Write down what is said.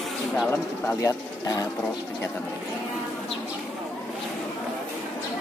Ke dalam kita lihat kegiatan mereka.